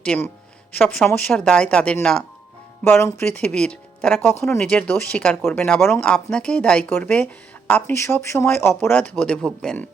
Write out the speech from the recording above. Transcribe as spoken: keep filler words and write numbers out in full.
সব সমস্যার দায় তাদের না, বরং পৃথিবীর। তারা কখনো নিজের দোষ স্বীকার করবে না, বরং আপনাকেই দায়ী করবে। আপনি সব সময় অপরাধ বোধে ভুগবেন।